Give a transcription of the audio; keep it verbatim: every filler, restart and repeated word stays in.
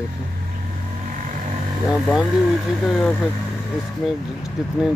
यहाँ बांधी हुई थी तो फिर इसमें कितनी।